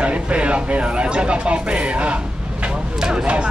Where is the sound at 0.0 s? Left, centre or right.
Right.